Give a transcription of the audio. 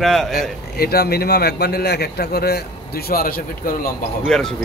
এটা মিনিমাম এক বান্ডিলে এক একটা করে 200-250 ফিট করে লম্বা হবে। 200-250।